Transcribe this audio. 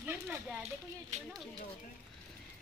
गिर ना जाए, देखो ये इतना।